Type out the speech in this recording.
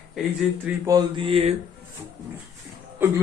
এই যে ত্রিপল দিয়ে ওগুলো।